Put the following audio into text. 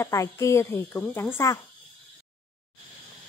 Tài kia thì cũng chẳng sao.